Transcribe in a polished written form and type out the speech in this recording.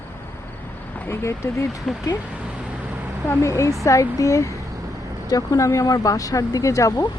এই গেটটা দিয়ে ঢুকে তো আমি এই সাইড দিয়ে যখন আমি আমার বাসার দিকে যাব।